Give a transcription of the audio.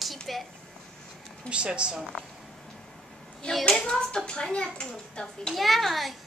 Keep it. Who said so? He'll live off the pineapple and stuff. Yeah.